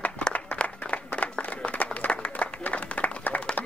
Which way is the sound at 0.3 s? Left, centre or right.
Left.